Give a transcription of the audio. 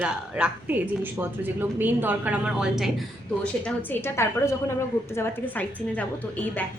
রাখতে জিনিসপত্র যেগুলো মেন দরকার আমার অল টাইম, তো সেটা হচ্ছে এটা। তারপরে যখন আমরা ঘুরতে যাওয়ার থেকে সাইট সিনে যাবো, তো এই ব্যাগ।